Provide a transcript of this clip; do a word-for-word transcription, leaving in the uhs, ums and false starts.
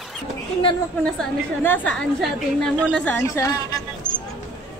Tingnan mo kung nasaan siya. Nasaan siya? Tingnan mo nasaan siya.